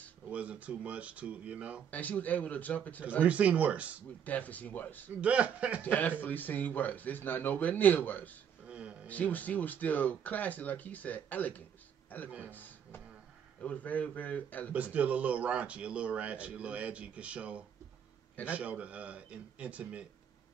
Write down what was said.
It wasn't too much, too, you know. And she was able to jump into. Because we've seen worse. We definitely seen worse. Definitely seen worse. It's not nowhere near worse. Yeah, she was still classy, like he said, elegance. Eloquence. Yeah. It was very, very eloquent. But still a little raunchy, a little ratchet, a little edgy. Could show the intimate.